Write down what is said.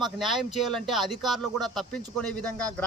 మాకు న్యాయం చేయాలంటే అధికారులు కూడా తప్పించుకునే విధంగా.